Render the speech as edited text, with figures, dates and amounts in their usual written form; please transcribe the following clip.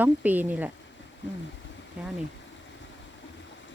2 ปีนี่แหละ แถวนี้